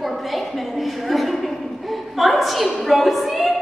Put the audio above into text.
Or bank manager. Auntie Rosie?